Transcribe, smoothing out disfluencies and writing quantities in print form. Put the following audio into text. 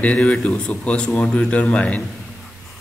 Derivative. So first we want to determine.